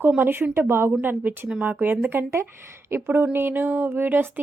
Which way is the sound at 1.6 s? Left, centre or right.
Right.